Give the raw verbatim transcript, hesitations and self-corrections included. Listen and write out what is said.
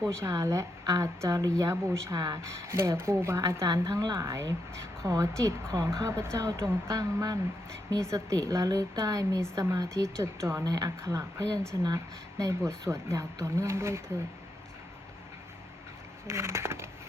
บูชา และอาจาริยบูชา แด่ครูบาอาจารย์ทั้งหลาย ขอจิตของข้าพเจ้าจงตั้งมั่น มีสติระลึกได้ มีสมาธิจดจ่อในอักขระพยัญชนะในบทสวดอย่างต่อเนื่องด้วยเถิด